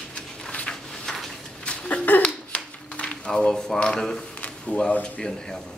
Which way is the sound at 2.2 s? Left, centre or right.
Left.